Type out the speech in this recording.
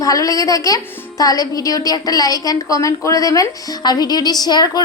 ভালো লেগে থাকে তাহলে ভিডিওটি একটা like and comment করে দেবেন, আর ভিডিওটি শেয়ার করে।